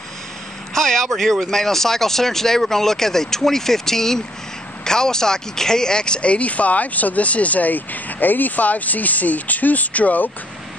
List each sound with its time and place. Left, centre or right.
0.7 s speech: centre; by 10.3 s left